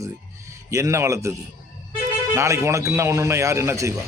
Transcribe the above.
என்ன வளர்த்தது? நாளைக்கு உனக்குன்னா ஒன்றுன்னா யார் என்ன செய்வா?